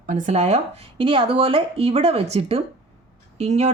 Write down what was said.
മനസ്സിലായോ? ഇനി അതുപോലെ ഇവിടെ വെച്ചിട്ടും ഇങ്ങോട്ട്.